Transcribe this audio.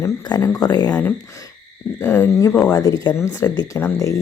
കനം കുറയാനും ഇഞ്ഞു പോകാതിരിക്കാനും ശ്രദ്ധിക്കണം.